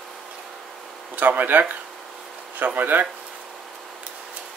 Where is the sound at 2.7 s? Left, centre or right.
Right.